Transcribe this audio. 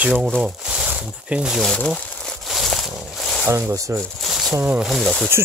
지형으로, 움프 페인지용으로 가는 것을 선언을 합니다.